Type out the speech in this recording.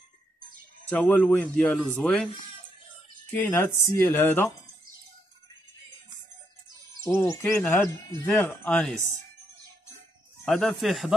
تا هو اللوين ديالو زوين. كاين هاد ال ciel هذا، وكاين هاد vert anis، هذا فيه.